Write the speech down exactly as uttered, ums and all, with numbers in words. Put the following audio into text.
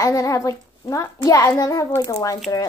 And then it has like, not, yeah, and then it has like a line through it.